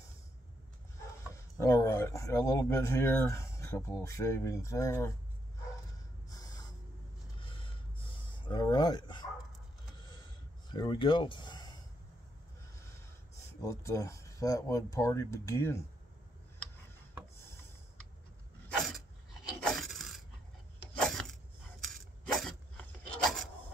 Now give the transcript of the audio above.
All right, got a little bit here, a couple of shavings there. All right, here we go. Let the fatwood party begin.